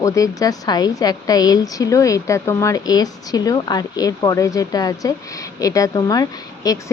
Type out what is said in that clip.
ওদের যা সাইজ, একটা এল ছিল, এটা তোমার এস ছিল, আর এর পরে যেটা আছে এটা তোমার এক্স।